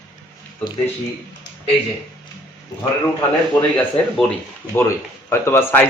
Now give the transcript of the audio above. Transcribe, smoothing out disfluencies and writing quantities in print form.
তো দেশি এই যে ঘরের উঠানের বড়ই গাছের বড়ই হয়তো বা সাইজ।